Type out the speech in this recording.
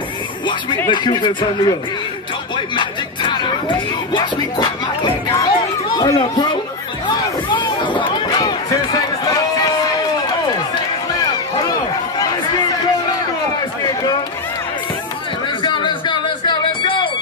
Watch me. Let Q finna turn me up. Dope boy magic. Watch me grab my nigga. Hold up, bro. 10 seconds left. Oh. 10 seconds left. Hold on. Light skin girl, I do a light skin girl. Let's go, let's go, let's go, let's go.